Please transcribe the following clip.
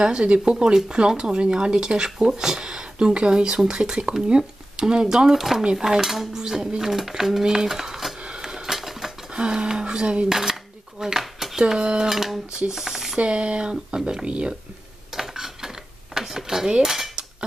Là, c'est des pots pour les plantes en général, des cache-pots. Donc ils sont très très connus. Donc dans le premier par exemple, vous avez donc vous avez des correcteurs, l'anti-cerne. Ah bah lui, il est séparé.